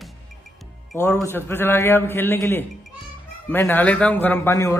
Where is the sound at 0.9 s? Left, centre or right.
Centre.